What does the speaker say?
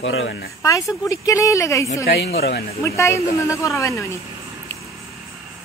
പായസം കുടിക്കലേ ഇല്ല ഗൈസ്. മിഠായും തിന്നുന്ന കുറവന്നെ.